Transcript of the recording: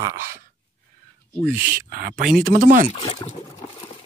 Wih, apa ini teman-teman?